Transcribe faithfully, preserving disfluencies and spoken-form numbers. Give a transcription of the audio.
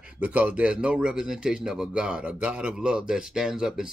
Because there's no representation of a God, a God of love that stands up and